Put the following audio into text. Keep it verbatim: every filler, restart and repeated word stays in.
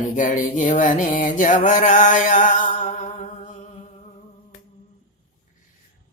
ಗಳಿಗಿವನೇ ಜವರಾಯ.